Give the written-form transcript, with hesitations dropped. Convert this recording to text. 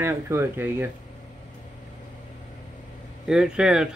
Out and show it to you. It says